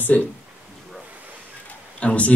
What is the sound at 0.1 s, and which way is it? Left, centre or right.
Speech, left.